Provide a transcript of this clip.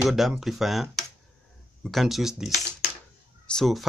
Diode amplifier, we can't use this. So